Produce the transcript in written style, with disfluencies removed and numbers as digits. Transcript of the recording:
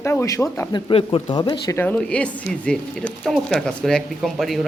ঔষধ আপনার প্রয়োগ করতে হবে, সেটা হলো ACZ। এটা চমৎকার কাজ করে, একটি কোম্পানি।